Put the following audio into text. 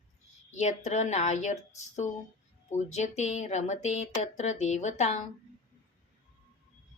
यत्र नार्यस्तु पूज्यन्ते रमन्ते तत्र देवता.